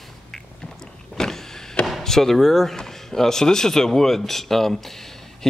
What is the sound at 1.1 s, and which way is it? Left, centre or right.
Power windows, centre.